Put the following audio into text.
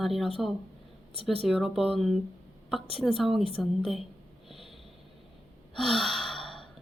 날이라서 집에서 여러 번 빡치는 상황이 있었는데.